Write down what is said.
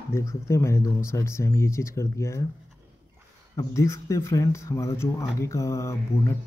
देख सकते हैं मैंने दोनों साइड सेम ये चीज़ कर दिया है। अब देख सकते हैं फ्रेंड्स, हमारा जो आगे का बोनट।